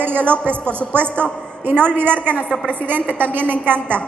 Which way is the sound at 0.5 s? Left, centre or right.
Right.